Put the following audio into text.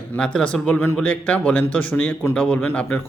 নাতে রাসূল বলবেন বলে একটা বলেন তো শুনি, কোনটা বলবেন আপনার?